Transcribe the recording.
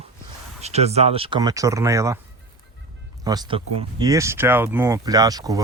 Ще з залишками чорнила. Ось таку. І ще одну пляшку.